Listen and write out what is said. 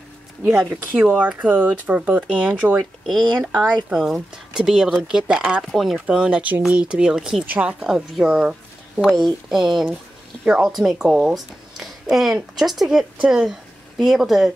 You have your QR codes for both Android and iPhone to be able to get the app on your phone that you need to be able to keep track of your weight and your ultimate goals. And just to get to be able to